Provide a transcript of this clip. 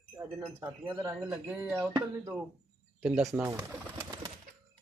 اج نال چھاتیاں تے رنگ لگے آ، ادھر نہیں دو۔ تینوں دسنا وا۔